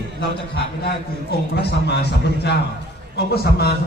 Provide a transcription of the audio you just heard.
เราจะขาดไม่ได้คือองค์พระสัมมาสัมพุทธเจ้า องค์พระสัมมาสัม